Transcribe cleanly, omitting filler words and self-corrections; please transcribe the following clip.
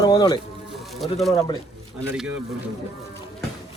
3 വിളി. 190 അമ്പിളി.